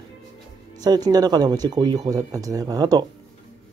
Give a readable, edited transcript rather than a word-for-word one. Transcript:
最近の中でも結構いい方だったんじゃないかなと。